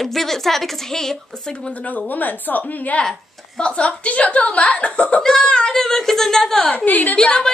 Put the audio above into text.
Really upset because he was sleeping with another woman. So, yeah. Thought so. Did you not tell Matt? No, I never, because I never. You know.